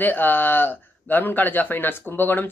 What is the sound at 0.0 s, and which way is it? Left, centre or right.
Speech, left.